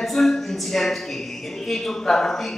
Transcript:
Natural incident के लिए, यानी कि जो प्राकृतिक।